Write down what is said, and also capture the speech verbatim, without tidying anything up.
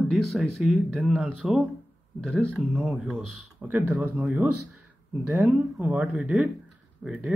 This I C, then also there is no use. Okay, there was no use. Then what we did, we did.